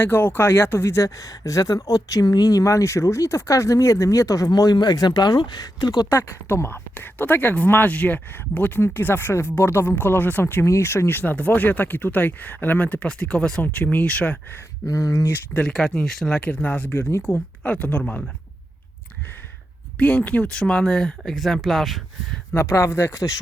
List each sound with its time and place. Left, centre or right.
0.0 s speech: left
6.1 s speech: left; by 14.3 s centre
14.8 s speech: left
15.6 s speech: centre
16.5 s speech: left
20.0 s speech: left; by 22.4 s centre
22.5 s speech: left